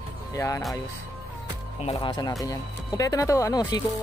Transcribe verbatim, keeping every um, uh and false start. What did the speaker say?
Ayan, ayos. Pang malakasan natin yan. Kompleto na to, ano, Seiko.